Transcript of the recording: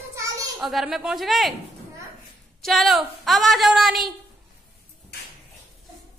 और घर में पहुंच गए। चलो अब आ जाओ रानी।